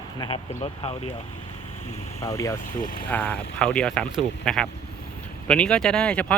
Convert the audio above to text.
นะครับ เป็นรถเพลาเดียว เพลาเดียวสูบเพลาเดียว3สูบนะครับ ตัวนี้ก็จะได้เฉพาะ